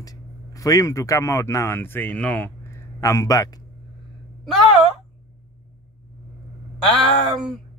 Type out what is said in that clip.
For him to come out now and say, "No, I'm back." No.